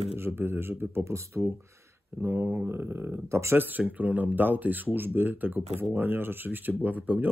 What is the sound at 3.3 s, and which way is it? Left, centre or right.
Speech, right.